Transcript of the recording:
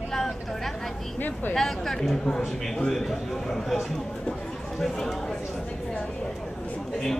La doctora allí. Bien, pues. La doctora. El conocimiento de entonces. En